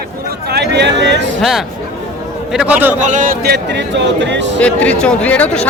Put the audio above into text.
হ্যাঁ, এটা কত? বলে 33 34। 33 34। এটাও তো।